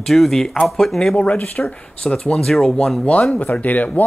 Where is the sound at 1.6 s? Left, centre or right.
Centre.